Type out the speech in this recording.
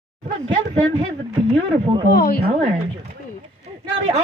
What gives him his beautiful golden color. Now the